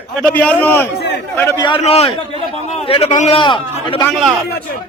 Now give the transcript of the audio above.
এটা বিহার নয়, এটা বিহার নয়, এটা বাংলা, এটা বাংলা।